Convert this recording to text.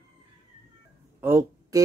Okay.